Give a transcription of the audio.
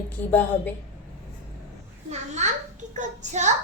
কী বা হবে। মামা কি করছো?